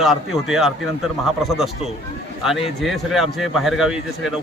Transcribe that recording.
आरती होते, आरतीनंतर महाप्रसाद असतो आणि जे सगळे आमचे बाहेरगावी जे सगळे.